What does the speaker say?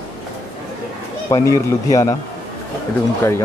പനീർ ലുധിയാന, ഇത് നമുക്ക് കഴിക്കണം.